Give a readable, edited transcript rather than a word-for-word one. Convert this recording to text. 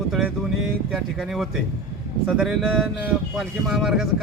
पुतळे दोन्ही त्या ठिकाणी होते. सदरील पालखी महामार्गाचं.